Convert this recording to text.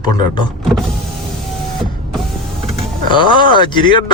ഉണ്ട് കേട്ടോ. ആ ചിരി കണ്ടോ?